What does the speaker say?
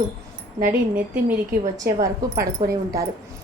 నడి నెత్తి మీదికి వచ్చే వరకు పడుకొని ఉంటారు.